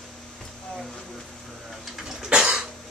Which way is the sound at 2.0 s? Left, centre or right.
Centre.